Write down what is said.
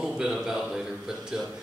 Little bit about later, but